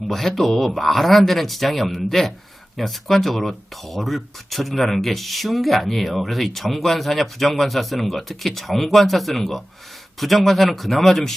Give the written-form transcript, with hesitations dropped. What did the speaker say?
뭐 해도 말하는 데는 지장이 없는데 그냥 습관적으로 the를 붙여준다는 게 쉬운 게 아니에요. 그래서 이 정관사냐 부정관사 쓰는 거, 특히 정관사 쓰는 거, 부정관사는 그나마 좀